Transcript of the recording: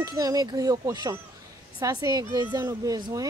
Ki renmen griyo kochon. Sa se engredyan nou bezwen.